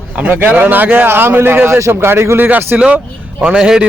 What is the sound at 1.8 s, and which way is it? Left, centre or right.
Speech, right.